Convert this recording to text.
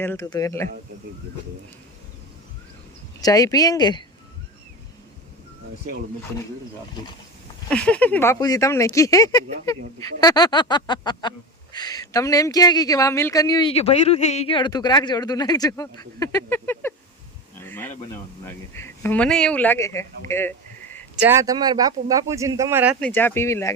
હેલતું હતું એટલે. ચાય પીએંગે? બાપુજી તમને કહે, તમને એમ કહે કે આ મિલકન્યું ઈ કે ભૈરું છે, ઈ કે અડધું રાખજો, અડધું નાખજો. મારે બનાવવાનું લાગે. મને એવું લાગે છે કે ચા તમારા બાપુજીને તમારા હાથની ચા પીવી લાગે.